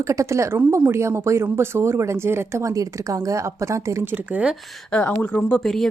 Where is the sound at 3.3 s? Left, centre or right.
Right.